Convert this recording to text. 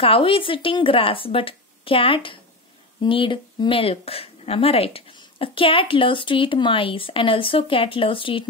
Cow is eating grass, but cat need milk. Am I right? A cat loves to eat mice and also cat loves to eat.